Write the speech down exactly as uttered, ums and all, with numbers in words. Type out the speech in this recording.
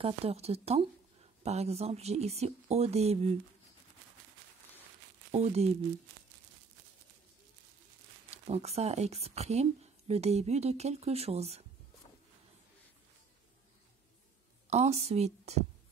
Indicateur de temps. Par exemple, j'ai ici au début. Au début. Donc ça exprime le début de quelque chose. Ensuite.